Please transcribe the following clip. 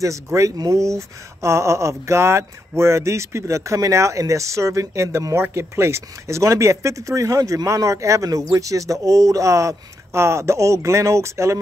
This great move of God, where these people are coming out and they're serving in the marketplace. It's going to be at 5300 Monarch Avenue, which is the old Glen Oaks Elementary.